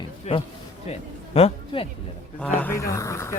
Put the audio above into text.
어? 20. 어? 20 lira. 아.